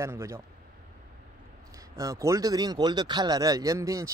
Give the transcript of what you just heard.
거죠. Gold green gold color를 연평균.